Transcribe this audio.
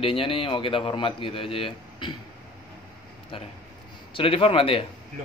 D-nya nih mau kita format gitu aja ya. Bentar ya. Sudah diformat ya? Belum.